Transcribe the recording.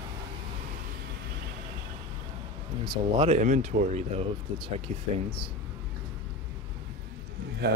There's a lot of inventory though of the Techy things. We have